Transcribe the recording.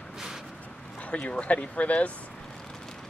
Are you ready for this?